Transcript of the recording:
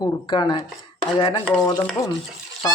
കുറുക്കാണ്. അത് കാരണം ഗോതമ്പും.